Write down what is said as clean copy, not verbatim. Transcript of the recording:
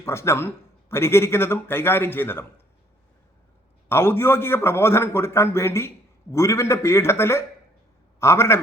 പ്രശ്നം പരിഹരിക്കുന്നതും കൈകാര്യം ചെയ്യുന്നതും. ഔദ്യോഗിക പ്രബോധനം കൊടുക്കാൻ വേണ്ടി ഗുരുവിന്റെ പീഠത്തിൽ അവരുടെ